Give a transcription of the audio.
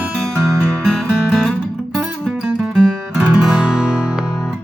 (no speech)